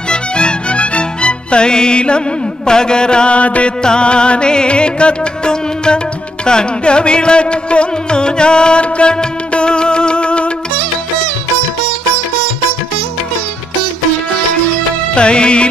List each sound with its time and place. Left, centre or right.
0.1 s music: left
3.3 s music: left
3.8 s music: left
15.1 s music: left